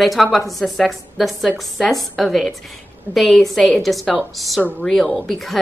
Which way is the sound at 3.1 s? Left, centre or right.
Right.